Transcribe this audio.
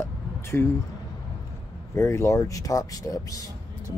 Two very large top steps to